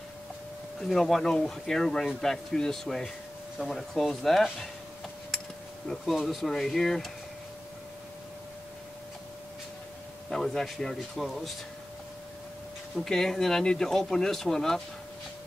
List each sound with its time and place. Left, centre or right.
0.9 s speech: centre
6.1 s speech: centre
10.3 s speech: centre
13.0 s speech: centre